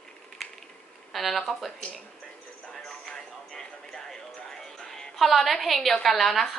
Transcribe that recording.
จากนั้นเราก็เปิดเพลง พอเราได้เพลงเดียวกันแล้วนะค